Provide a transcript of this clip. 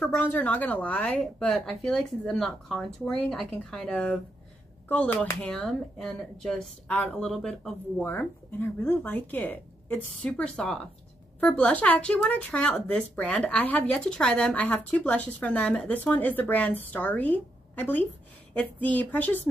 For bronzer, not gonna lie, but I feel like since I'm not contouring, I can kind of go a little ham and just add a little bit of warmth, and I really like it. It's super soft. For blush, I actually want to try out this brand. I have yet to try them. I have two blushes from them. This one is the brand Starry, I believe. It's the Precious